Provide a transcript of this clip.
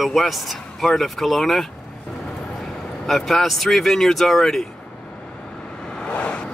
The west part of Kelowna. I've passed 3 vineyards already.